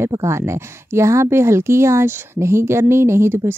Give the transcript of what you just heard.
पकाना है। यहाँ पे हल्की आंच नहीं करनी, नहीं तो फिर।